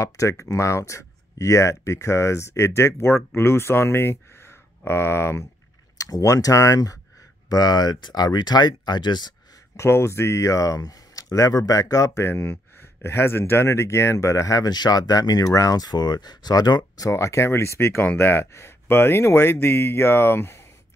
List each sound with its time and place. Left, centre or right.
0.0 s speech: left
5.9 s speech: left
7.4 s speech: left
9.8 s speech: left
12.3 s speech: left
17.1 s speech: left